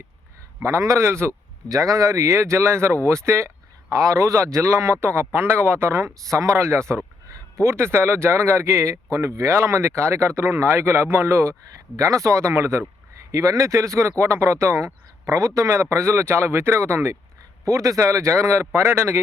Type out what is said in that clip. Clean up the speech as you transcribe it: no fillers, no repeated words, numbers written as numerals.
మనందరూ తెలుసు, జగన్ గారు ఏ జిల్లా అయినా సరే వస్తే ఆ రోజు ఆ జిల్లా మొత్తం ఒక పండగ వాతావరణం, సంబరాలు చేస్తారు. పూర్తి స్థాయిలో జగన్ గారికి కొన్ని వేల మంది కార్యకర్తలు, నాయకులు, అభిమానులు ఘన స్వాగతం పలుకుతారు. ఇవన్నీ తెలుసుకుని కూటమి ప్రభుత్వం మీద ప్రజల్లో చాలా వ్యతిరేకత ఉంది. పూర్తి స్థాయిలో జగన్ గారి పర్యటనకి.